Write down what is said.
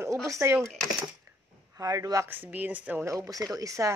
Ubos na yung hard wax beans. Oh, naubos na itong isa.